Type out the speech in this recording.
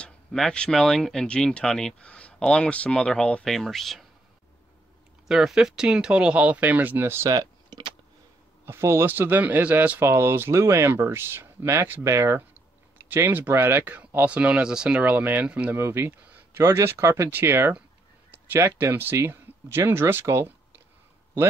Max Schmeling, and Gene Tunney, along with some other Hall of Famers. There are 15 total Hall of Famers in this set. A full list of them is as follows: Lou Ambers, Max Baer, James Braddock, also known as the Cinderella Man from the movie, Georges Carpentier, Jack Dempsey, Jim Driscoll, Lynn